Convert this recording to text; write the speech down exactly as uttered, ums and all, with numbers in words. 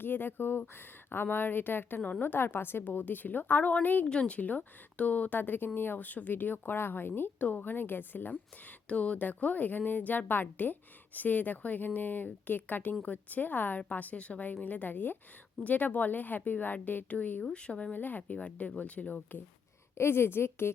গিয়ে দেখো আমার এটা একটা ননদ, আর পাশে বৌদি ছিল, আরও অনেকজন ছিল। তো তাদেরকে নিয়ে অবশ্য ভিডিও করা হয়নি, তো ওখানে গেছিলাম। তো দেখো এখানে যার বার্থডে সে দেখো এখানে কেক কাটিং করছে, আর পাশে সবাই মিলে দাঁড়িয়ে যেটা বলে happy birthday to you, সবাই মিলে হ্যাপি বার্থডে বলছিল ওকে। এই যে যে কেক।